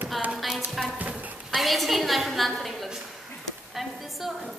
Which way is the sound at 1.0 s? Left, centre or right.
Right.